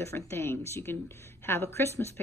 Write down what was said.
Different things. You can have a Christmas